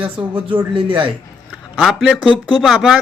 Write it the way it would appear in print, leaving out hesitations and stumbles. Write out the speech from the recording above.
सोबत जोडलेली आहे. आपले खूप खूप आभार.